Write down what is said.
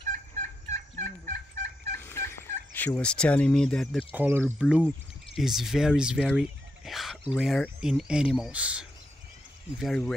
She was telling me that the color blue is very, very rare in animals. Very rare.